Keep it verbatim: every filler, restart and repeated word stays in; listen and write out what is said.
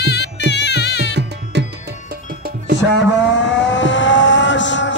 शाबाश।